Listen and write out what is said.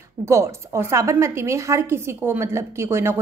gods. और साबरमती में हर किसी को मतलब कि कोई ना कोई।